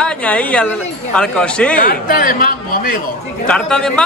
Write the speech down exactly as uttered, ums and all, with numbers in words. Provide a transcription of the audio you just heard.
Caña ahí al, al cosí. Tarta de mango, amigo. Tarta de mango.